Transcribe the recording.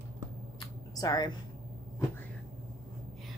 Sorry.